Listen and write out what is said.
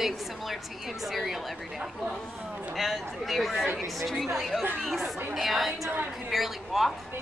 Similar to eating cereal every day. And they were extremely obese and could barely walk.